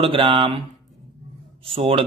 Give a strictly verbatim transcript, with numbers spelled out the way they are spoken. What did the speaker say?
ગ્રામ, સોળ.